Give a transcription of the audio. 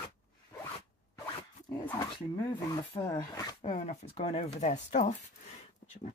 It is actually moving the fur. Fair enough, it's going over their stuff, which I'm going to